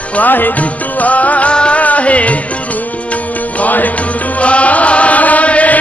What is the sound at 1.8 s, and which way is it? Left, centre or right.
Music, left.